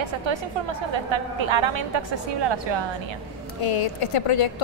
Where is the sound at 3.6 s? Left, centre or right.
Left.